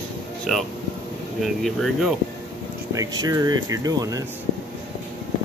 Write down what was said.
So, I'm gonna give her a go. Just make sure if you're doing this,